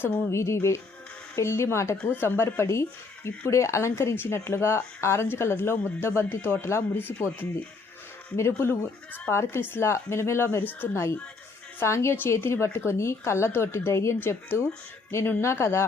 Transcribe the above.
వీరి పెళ్లి మాటకు సంబరపడి ఇప్పుడే అలంకరించినట్లుగా ఆరెంజ్ కలర్లో ముద్దబంతి తోటలా మురిసిపోతుంది. మెరుపులు స్పార్కిల్స్లా మెలమెల మెరుస్తున్నాయి. సాంగ్య చేతిని పట్టుకొని కళ్ళతోటి ధైర్యం చెప్తూ, నేనున్నా కదా.